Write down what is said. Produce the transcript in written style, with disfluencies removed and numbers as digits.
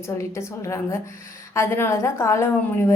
சொல்லிட்டு சொல்கிறாங்க. அதனால தான் காலவ முனிவர்.